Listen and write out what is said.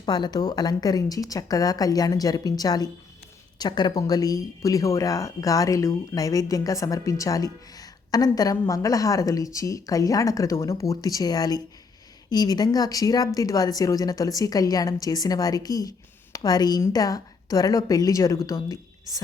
పుష్పాలతో అలంకరించి చక్కగా కళ్యాణం జరిపించాలి. చక్కెర పొంగలి, పులిహోర, గారెలు నైవేద్యంగా సమర్పించాలి. అనంతరం మంగళహారతులు ఇచ్చి కళ్యాణ క్రతువును పూర్తి చేయాలి. ఈ విధంగా క్షీరాబ్ది ద్వాదశి రోజున తులసి కళ్యాణం చేసిన వారికి వారి ఇంట త్వరలో పెళ్లి జరుగుతుంది.